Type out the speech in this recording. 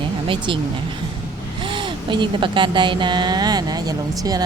นะคะไม่จริงนะ ไม่จริงแต่ประการใดนะนะ อย่าหลงเชื่อ